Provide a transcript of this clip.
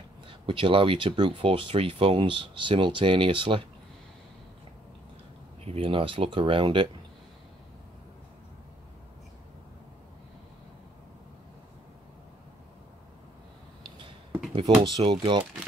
which allow you to brute force three phones simultaneously. Give you a nice look around it. We've also got